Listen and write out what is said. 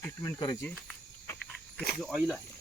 Treatment करायची. ते जे ऑइल आहे.